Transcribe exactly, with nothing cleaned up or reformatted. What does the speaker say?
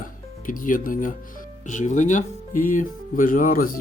Під'єднання живлення і V G A.